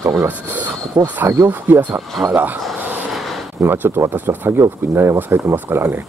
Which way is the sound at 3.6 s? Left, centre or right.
Right.